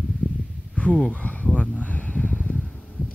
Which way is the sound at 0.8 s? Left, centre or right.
Left.